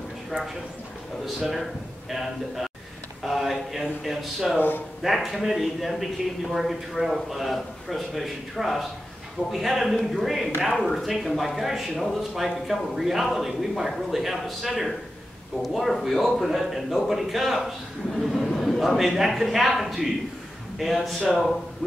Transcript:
Construction of the center, and so that committee then became the Oregon Trail Preservation Trust. But we had a new dream. Now we were thinking, my gosh, you know, this might become a reality. We might really have a center. But what if we open it and nobody comes? I mean, that could happen to you. And so we